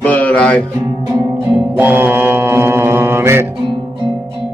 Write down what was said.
But I want it.